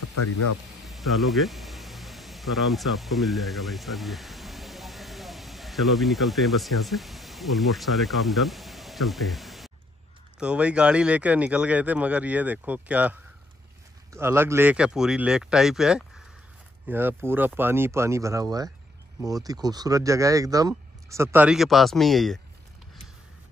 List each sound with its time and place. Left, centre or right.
0.1 s speech: left
0.8 s speech: centre